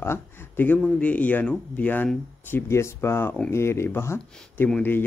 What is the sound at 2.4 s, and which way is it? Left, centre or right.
Speech, left.